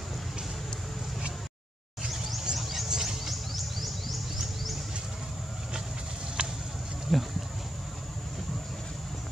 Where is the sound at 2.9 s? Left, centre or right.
Centre.